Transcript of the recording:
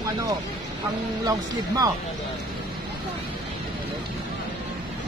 Ano, ang long sleeve mo.